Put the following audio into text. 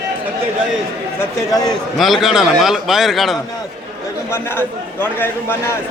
47, 47. माल काढा ना, माल बाहेर काढा ना. 49, 49, दोडका 49.